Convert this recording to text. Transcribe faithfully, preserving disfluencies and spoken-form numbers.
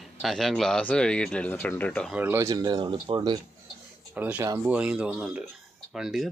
ആശാൻ glass കഴുകിയിട്ടില്ലായിരുന്നു front കേട്ടോ, വെള്ളം വെച്ചിട്ടുണ്ടായിരുന്നുള്ളൂ. ഇപ്പോൾ ഉണ്ട് അവിടെ നിന്ന് ഷാമ്പു വാങ്ങി തോന്നുന്നുണ്ട്. വണ്ടി.